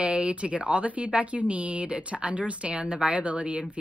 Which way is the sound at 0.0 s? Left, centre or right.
Right.